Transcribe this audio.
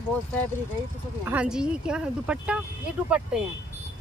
बहुत फैब्रिक है ये तो सब। हाँ जी, ये क्या है, दुपट्टा? ये दुपट्टे हैं।